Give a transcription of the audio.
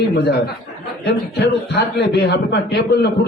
મજા આવે. કેમ કે ખેડૂત ખાટલે બે, આપણી પાસે ટેબલ ને.